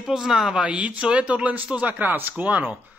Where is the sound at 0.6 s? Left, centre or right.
Centre.